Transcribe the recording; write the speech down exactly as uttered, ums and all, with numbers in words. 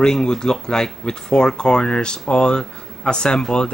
Ring would look like with four corners all assembled.